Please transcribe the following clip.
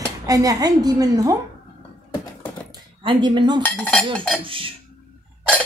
أنا عندي منهم خديت غير جوج.